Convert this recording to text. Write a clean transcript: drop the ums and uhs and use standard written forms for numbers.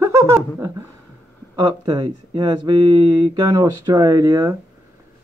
Updates. Yes, we going to Australia.